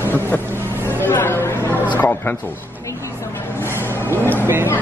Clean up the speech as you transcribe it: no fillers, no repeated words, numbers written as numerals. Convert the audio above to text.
It's called pencils. Thank you so much.